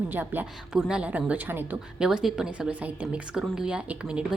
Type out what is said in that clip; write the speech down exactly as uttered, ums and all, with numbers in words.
म्हणजे आपल्या पुरणाला रंग छान येतो. व्यवस्थितपणे सगळं साहित्य मिक्स करून घेऊया. एक मिनिटभर.